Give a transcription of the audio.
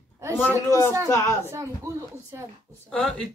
وما نقولوها في التعاليق. أسامة، قولوا أسامة.